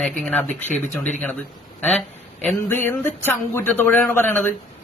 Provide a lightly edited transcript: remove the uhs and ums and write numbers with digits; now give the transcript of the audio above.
ഇങ്ങനെ അധിക്ഷേപിച്ചോണ്ടിരിക്കണത്? എന്ത് ചങ്കൂറ്റത്തോടെയാണ് പറയണത്?